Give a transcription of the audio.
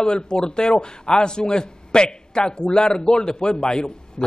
El portero hace un espectacular gol. Después Byron.